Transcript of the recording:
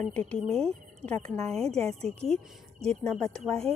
Quantity में रखना है, जैसे कि जितना बथुआ है।